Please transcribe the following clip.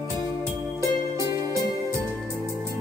(no speech)